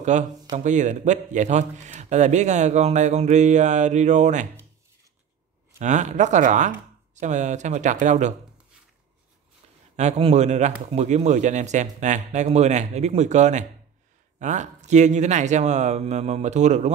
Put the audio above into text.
Cơ, không có gì là nước bích vậy thôi. Đây là biết con đây con Riro này. Đó, rất là rõ, sao mà trật cái đâu được. Con 10 nữa ra, con 10 kiếm 10 cho anh em xem nè, đây con 10 này, đây biết 10 cơ này. Đó, chia như thế này xem mà thua được đúng không?